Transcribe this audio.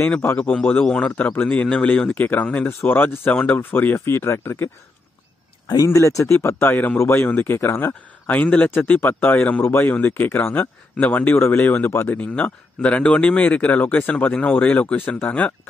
விலைன்னு பார்க்க போகும்போது ஓனர் தரப்புலேருந்து என்ன விலை வந்து கேட்குறாங்கன்னா இந்த ஸ்வராஜ் 744 FE டிராக்டருக்கு 5,10,000 ரூபாய் வந்து கேட்குறாங்க. 5,10,000 ரூபாய் வந்து கேட்குறாங்க. இந்த வண்டியோட விலையை வந்து பார்த்துட்டிங்கன்னா இந்த ரெண்டு வண்டியுமே இருக்கிற லொக்கேஷன் பார்த்தீங்கன்னா ஒரே லொக்கேஷன் தாங்க.